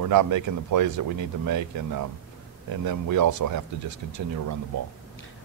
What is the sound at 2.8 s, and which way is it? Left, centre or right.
Speech, right.